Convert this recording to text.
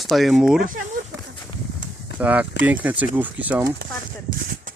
Staje mur. Tak, piękne cegłówki są. Parter.